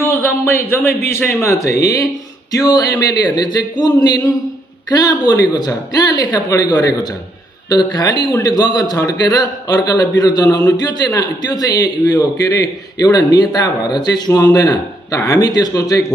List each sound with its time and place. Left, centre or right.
0.0 s speech: left
2.5 s a woman's voice: left
8.9 s speech: left
9.4 s a woman's voice: left